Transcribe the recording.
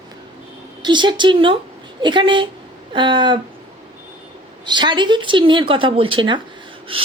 কিসের চিহ্ন? এখানে শারীরিক চিহ্নের কথা বলছে না।